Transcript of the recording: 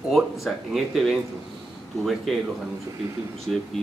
O sea, en este evento, tú ves que los anuncios que inclusive.